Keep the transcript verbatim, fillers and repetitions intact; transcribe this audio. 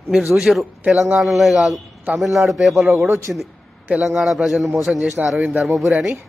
మీరు చూసిర్రు, తెలంగాణలో కాదు తమిళనాడు పేపర్లో కూడా వచ్చింది, తెలంగాణ ప్రజలను మోసం చేసిన అరవింద్ ధర్మపురి అని.